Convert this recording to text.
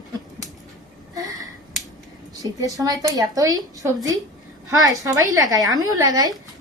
শীতের সময় তো এতই সবজি হয়, সবাই লাগায়, আমিও লাগাই।